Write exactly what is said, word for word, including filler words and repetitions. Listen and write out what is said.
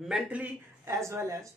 mentally as well as.